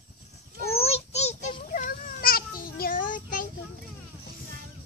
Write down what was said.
Ui,